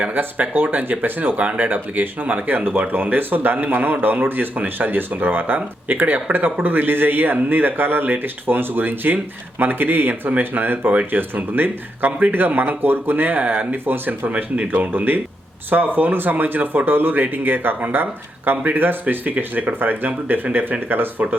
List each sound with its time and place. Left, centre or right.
0.0 s speech: right
14.3 s speech: right